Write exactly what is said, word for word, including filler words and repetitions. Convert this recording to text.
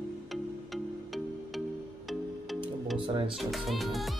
तो बहुत सारा इंस्ट्रक्शन है।